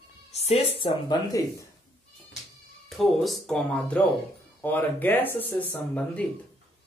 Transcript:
से संबंधित ठोस कॉमा द्रव और गैस से संबंधित।